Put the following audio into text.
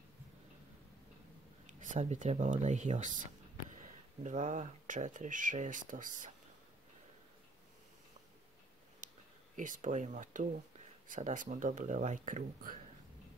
Sad bi trebalo da ih je 8. 2, 4, 6, 8. I spojimo tu. Sada smo dobili ovaj krug.